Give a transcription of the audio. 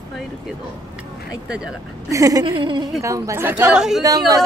入るけど。入ったじゃが。ガンバじゃが。ガンバ。